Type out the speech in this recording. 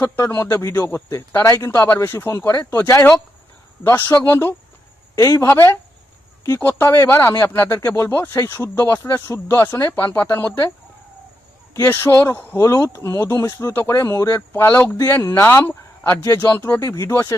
ছোট্টর মধ্যে ভিডিও করতে, তারাই কিন্তু আবার বেশি ফোন করে। তো যাই হোক দর্শক বন্ধু, এইভাবে কি করতে হবে এবার আমি আপনাদেরকে বলবো। সেই শুদ্ধ বস্ত্রের শুদ্ধ আসনে পান পাতার মধ্যে কেশর, হলুদ, মধু মিশ্রিত করে ময়ূরের পালক দিয়ে নাম আর যে যন্ত্রটি ভিডিও।